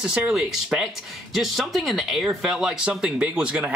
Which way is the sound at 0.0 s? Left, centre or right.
Centre.